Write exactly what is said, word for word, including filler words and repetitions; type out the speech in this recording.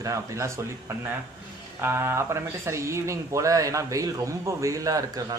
அப்படின்லாம் சொல்லி பண்ணேன். அப்புறமேட்டு சரி ஈவினிங் போல், ஏன்னா வெயில் ரொம்ப வெயிலாக இருக்கிறதுனால.